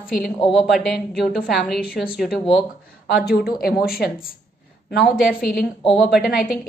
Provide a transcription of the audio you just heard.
Feeling overburdened due to family issues, due to work, or due to emotions. Now they're feeling overburdened. I think.